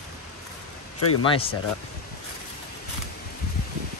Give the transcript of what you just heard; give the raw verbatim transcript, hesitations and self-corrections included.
Show you my setup.